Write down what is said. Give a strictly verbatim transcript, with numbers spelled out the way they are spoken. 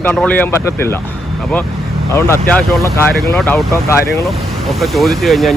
Control ചെയ്യാൻ പറ്റത്തില്ല. അപ്പോൾ അതുകൊണ്ട് അത്യാവശ്യമുള്ള കാര്യങ്ങളോ ഡൗട്ടോ കാര്യങ്ങളോ ഒക്കെ ചോദിച്ചു കഴിഞ്ഞാൽ.